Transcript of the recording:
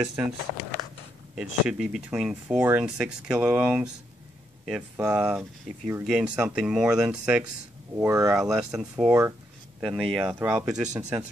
Resistance. It should be between 4 and 6 kiloohms. If you're getting something more than 6 or less than 4, then the throttle position sensor